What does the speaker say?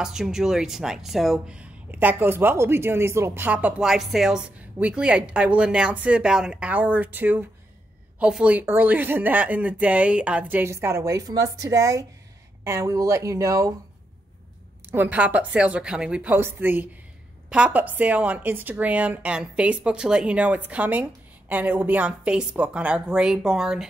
Costume jewelry tonight. So if that goes well, we'll be doing these little pop-up live sales weekly. I will announce it about an hour or two, hopefully earlier than that in the day. The day just got away from us today, and we will let you know when pop-up sales are coming. We post the pop-up sale on Instagram and Facebook to let you know it's coming, and it will be on Facebook on our Gray Barn.